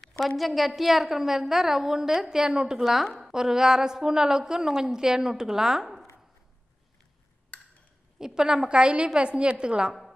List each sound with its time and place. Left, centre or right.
0.4 s a woman's voice: centre
2.8 s a woman's voice: centre
8.4 s a woman's voice: centre